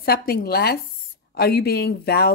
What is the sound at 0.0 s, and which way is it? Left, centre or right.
Speech, left.